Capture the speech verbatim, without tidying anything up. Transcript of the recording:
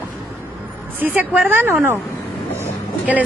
¿Sí se acuerdan o no? Que les